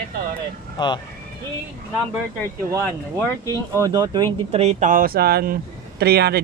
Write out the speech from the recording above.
Ito, red. Oh. Key number 31, working odo 23,300.